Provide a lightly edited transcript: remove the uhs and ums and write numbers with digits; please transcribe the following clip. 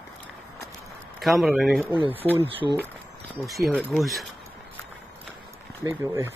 camera with me, only the phone, so we'll see how it goes. Maybe able to